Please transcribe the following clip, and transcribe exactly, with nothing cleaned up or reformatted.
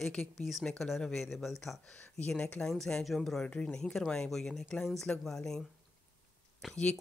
एक एक पीस में कलर अवेलेबल था। ये नेक लाइंस हैं, जो एम्ब्रॉयडरी नहीं करवाएं वो ये नेक लाइंस लगवा लें। ये।